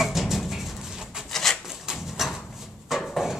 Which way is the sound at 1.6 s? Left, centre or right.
Centre.